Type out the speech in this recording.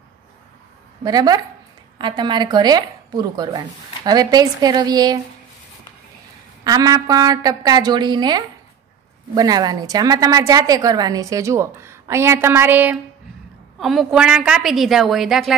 બરાબર? આ તમારે ઘરે પૂરું કરવાનું. હવે પેજ ફેરવીએ. આમાં પણ ટપકા જોડીને બનાવવાની છે. આમાં તમારે જાતે કરવાની છે. જુઓ, અહીંયા તમારે અમુક વળાંક આપી દીધા હોય, દાખલા.